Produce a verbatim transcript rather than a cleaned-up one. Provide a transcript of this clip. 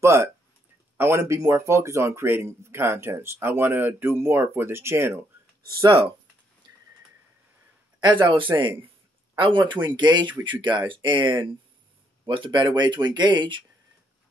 But I wanna be more focused on creating contents. I wanna do more for this channel. So, as I was saying, I want to engage with you guys, and what's the better way to engage?